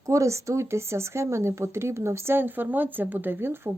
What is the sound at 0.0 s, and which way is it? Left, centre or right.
Speech, right.